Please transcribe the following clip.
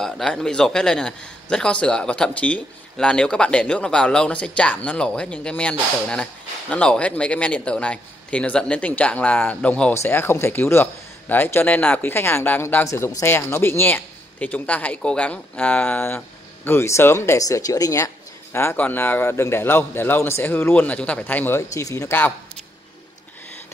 Đấy, nó bị rộp hết lên này, rất khó sửa. Và thậm chí là nếu các bạn để nước nó vào lâu nó sẽ chạm, nó nổ hết những cái men điện tử này này, nó nổ hết mấy cái men điện tử này thì nó dẫn đến tình trạng là đồng hồ sẽ không thể cứu được. Đấy, cho nên là quý khách hàng đang sử dụng xe nó bị nhẹ thì chúng ta hãy cố gắng gửi sớm để sửa chữa đi nhé. Đó, còn đừng để lâu, để lâu nó sẽ hư luôn, là chúng ta phải thay mới, chi phí nó cao.